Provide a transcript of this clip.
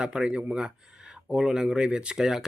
Pa rin yung mga ulo ng rivets. Kaya